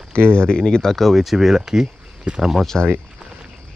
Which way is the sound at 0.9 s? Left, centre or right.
Centre.